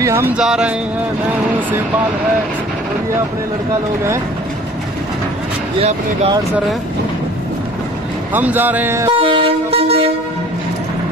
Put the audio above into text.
हम जा रहे हैं, मैं हूँ, शिवपाल है और ये अपने लड़का लोग हैं, ये अपने गार्ड सर हैं। हम जा रहे हैं।